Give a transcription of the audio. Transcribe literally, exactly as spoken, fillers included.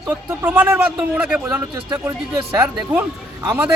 তথ্য প্রমাণের মাধ্যমে ওনাকে বোঝানোর চেষ্টা করেছি যে স্যার দেখুন, আমাদের।